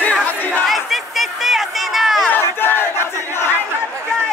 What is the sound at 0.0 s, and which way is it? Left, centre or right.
Battle cry, left.